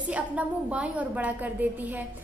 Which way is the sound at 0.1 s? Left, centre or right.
Centre.